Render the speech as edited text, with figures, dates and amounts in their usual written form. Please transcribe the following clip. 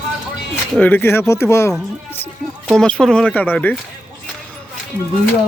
এটা কি হ্যাঁ প্রতি কমাস পরে পরে কাটা এটি? 2।